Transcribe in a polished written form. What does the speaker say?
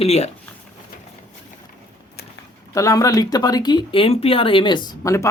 Clear? তাহলে আমরা লিখতে পারি কি, এমপি আর এমএস মানে।